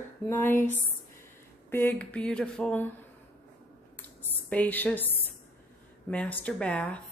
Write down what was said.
Nice, big, beautiful, spacious master bath.